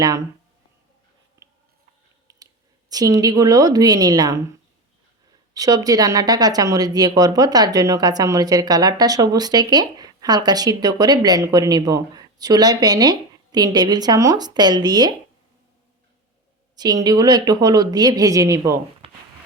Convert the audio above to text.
চিংড়িগুলো ধুয়ে নিলাম। সবজি রান্নাটা কাঁচামরিচ দিয়ে করব, তার জন্য কাঁচামরিচের কালারটা সবুজ রেখে হালকা সিদ্ধ করে ব্লেন্ড করে নিব। চুলায় প্যানে 3 টেবিল চামচ তেল দিয়ে চিংড়িগুলো একটু হলুদ দিয়ে ভেজে নিব।